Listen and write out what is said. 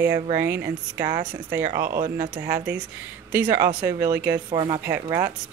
Rain, and Sky, since they are all old enough to have these. These are also really good for my pet rats.